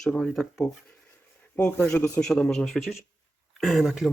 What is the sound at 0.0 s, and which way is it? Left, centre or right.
Speech, centre.